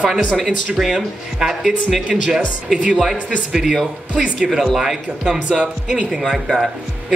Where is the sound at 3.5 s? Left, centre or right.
Centre.